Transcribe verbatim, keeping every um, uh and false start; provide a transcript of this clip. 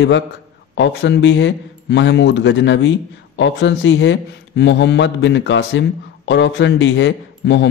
Aibak, option B है Mahmood Ghaznavi, option C है मोहम्मद बिन कासिम और ऑप्शन डी है मोहम्मद।